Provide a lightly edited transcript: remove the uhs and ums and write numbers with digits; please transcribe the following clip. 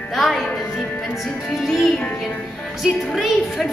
Deine Lippen sind wie Lilien, sie triefen.